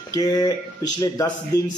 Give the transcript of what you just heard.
कि पिछले 10 दिन।